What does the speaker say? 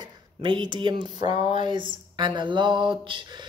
medium fries and a large.